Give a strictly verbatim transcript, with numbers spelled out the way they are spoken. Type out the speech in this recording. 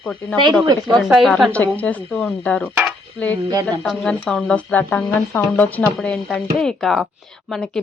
కొట్టినప్పుడు ఒకటికి రెండు సార్లు చెక్ చేస్తూ ఉంటారు. ప్లేట్ ఇట్లా టంగ్ అని సౌండ్ వస్తుంది. ఆ టంగ్ అని సౌండ్ వచ్చినప్పుడు ఏంటంటే ఇక మనకి.